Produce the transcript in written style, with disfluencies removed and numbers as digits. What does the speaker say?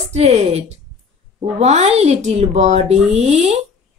Straight. One little body.